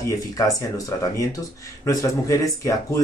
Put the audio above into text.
Y eficacia en los tratamientos, nuestras mujeres que acuden